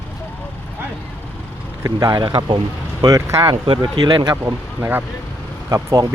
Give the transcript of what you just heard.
ขึ้นได้แล้วครับผม เปิดข้างเปิดเวทีเล่นครับผมนะครับ กับฟอง